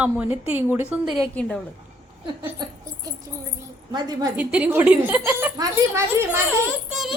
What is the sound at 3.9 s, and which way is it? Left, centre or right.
Speech, centre.